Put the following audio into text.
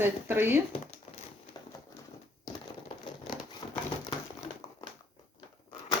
3.